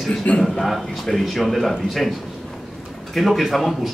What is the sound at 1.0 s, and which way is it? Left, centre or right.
Speech, centre.